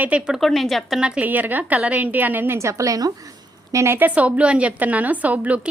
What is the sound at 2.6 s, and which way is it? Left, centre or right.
A woman's voice, right.